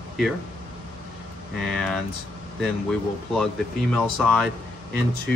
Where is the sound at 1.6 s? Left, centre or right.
Centre.